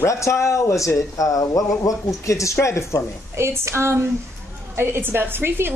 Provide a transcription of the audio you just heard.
Reptile? Was it, what, describe it for me. It's about 3 feet.